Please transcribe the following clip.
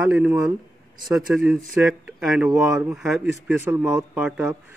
Animal such as insect and worm have special mouth part of।